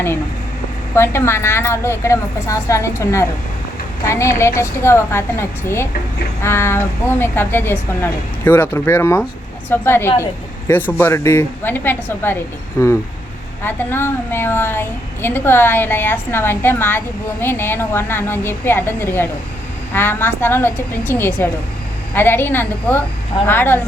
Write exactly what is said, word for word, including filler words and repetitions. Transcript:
నేను కొంటే మా నాన్న వాళ్ళు ఇక్కడే ముప్పై సంవత్సరాల నుంచి ఉన్నారు. కానీ లేటెస్ట్గా ఒక అతను వచ్చి ఆ, భూమి కబ్జా చేసుకున్నాడు. ఎవరు అతని పేరమ్మా? సుబ్బారెడ్డి. ఏ సుబ్బారెడ్డి? వనిపెంట సుబ్బారెడ్డి. ఉమ్. అతను మేము ఎందుకు ఇలా చేస్తున్నావంటే మాది భూమి, నేను కొన్నాను అని చెప్పి అడ్డం తిరిగాడు. ఆ, మా స్థలంలో వచ్చి ప్రించింగ్ చేశాడు. అది అడిగినందుకు ఆడవాళ్ళ.